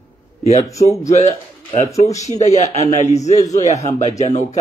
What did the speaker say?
Yatso udjua, yatso ushinda ya analyser zo yahamba djana uka.